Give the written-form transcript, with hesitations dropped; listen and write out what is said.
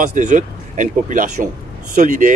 De zot, enn popilasion solider.